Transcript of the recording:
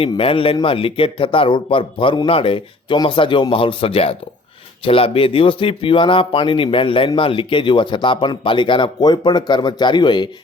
Main લાઇનમાં leakage થતા road પર ભર ઉનાળે ચોમાસા જેવો માહોલ સર્જાયો હતો. છેલ્લા 2 દિવસથી પીવાના પાણીની મેન લાઇનમાં લીકેજ હોવા છતાં પણ પાલિકાના કોઈ પણ કર્મચારીઓએ